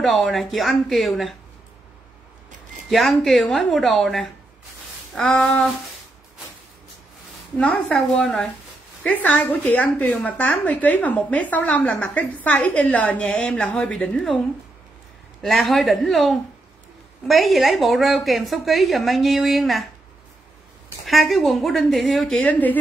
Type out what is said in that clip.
Đồ nè, chị Anh Kiều nè. Chị Anh Kiều mới mua đồ nè. Nói sao quên rồi. Cái size của chị Anh Kiều mà 80 kg mà 1m65 là mặc cái size XL nhà em là hơi bị đỉnh luôn. Là hơi đỉnh luôn. Bé gì lấy bộ rêu kèm số ký giờ bao nhiêu yên nè. Hai cái quần của Đinh Thị Thiêu, chị Đinh Thị Thiêu.